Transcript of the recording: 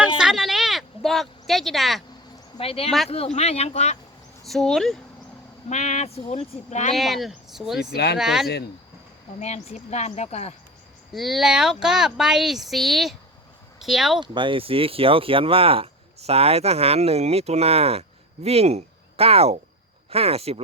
สันอันนี้บอกเจ๊จิดา ใบแดงคือมาหยังก็ ศูนย์ มาศูนย์10 ล้าน แมนศูนย์ 10 ล้าน เปอร์เซ็นต์ บ่แม่น10 ล้านแล้วก็ แล้วก็ใบสีเขียว ใบสีเขียวเขียนว่า สายทหาร1 มิถุนาวิ่ง9 50